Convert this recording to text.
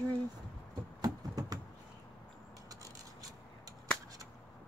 Drew.